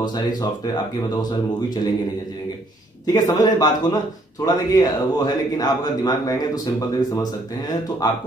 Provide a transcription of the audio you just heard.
बहुत सारे सॉफ्टवेयर आपके मतलब बहुत सारे मूवी चलेंगे नहीं चलेंगे, ठीक है। समझ रहे बात को ना, थोड़ा देखिए वो है, लेकिन आप अगर दिमाग लगाएंगे तो सिंपल तरीके से समझ सकते हैं। तो आपको।